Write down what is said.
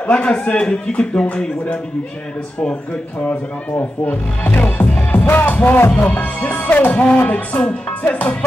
Like I said, if you can donate whatever you can, it's for a good cause, and I'm all for it. Yo, why bother? It's so hard to testify.